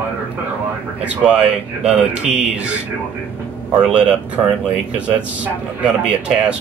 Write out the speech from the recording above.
That's why none of the keys are lit up currently, because that's going to be a task.